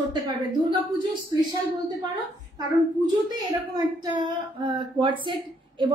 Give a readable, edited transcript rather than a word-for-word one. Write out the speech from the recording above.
করতে পারবে। দুর্গাপুজো স্পেশাল বলতে পারো, কারণ পুজোতে এরকম একটা কোয়াড সেট।